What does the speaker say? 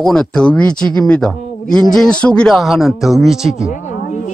이거는 더위지기입니다. 인진쑥이라 하는 더위지기.